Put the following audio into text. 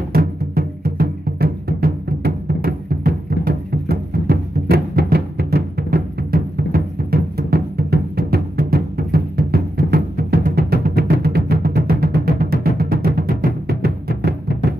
(no speech)